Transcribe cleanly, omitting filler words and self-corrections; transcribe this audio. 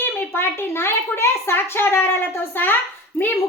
మీ party నాయకుడే సాక్ష్యాధారాలతో సహా మీ.